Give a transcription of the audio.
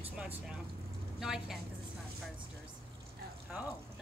Months now. No, I can't because it's not part of Stirs. Oh.